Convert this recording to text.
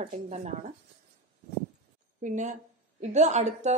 Cutting തന്നെയാണ്. പിന്നെ ഇത് അടുത്ത